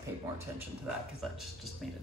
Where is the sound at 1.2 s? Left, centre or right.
Centre.